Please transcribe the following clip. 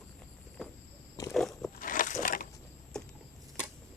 (no speech)